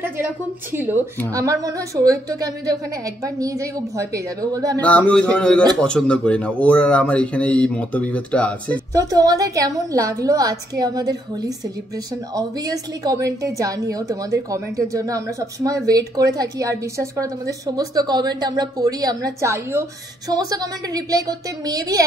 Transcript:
যেরকম ছিল, আমার মনে হয় সৌরদীপ্তকে আমি যদি ওখানে একবার নিয়ে যাই, ও ভয় পেয়ে যাবে, ও বলবে আমি না, আমি ওই ধরনের ওই ঘরে পছন্দ করি না। ওর আর আমার এখানে এই মতবিভেদটা আছে। তো তোমাদের কেমন লাগলো আজকে আমাদের হোলি সেলিব্রেশন? অবভিয়াসলি কমেন্টে জানিও। তোমাদের কমেন্টের জন্য আমরা সবসময় ওয়েট করে থাকি, আর বিশ্বাস করো তোমাদের সমস্ত কমেন্ট আমরা পড়ি, আমরা চাইও সমস্ত কমেন্টে রিপ্লাই করতে। মেবি।